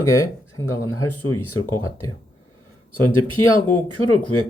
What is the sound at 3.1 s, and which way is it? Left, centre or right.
Speech, left.